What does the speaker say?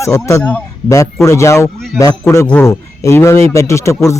অর্থাৎ ব্যাক করে যাও, ব্যাক করে ঘোরো। এইভাবে এই প্র্যাকটিসটা করতে।